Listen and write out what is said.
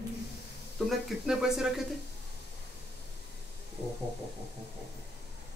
तुमने कितने पैसे रखे थे? ओहो हो हो।